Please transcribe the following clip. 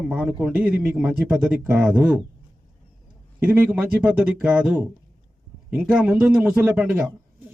మానుకోండి. ఇది మీకు మంచి పద్ధతి కాదు. ఇది మీకు మంచి పద్ధతి కాదు. ఇంకా ముందుంది ముసళ్ళ పండుగ.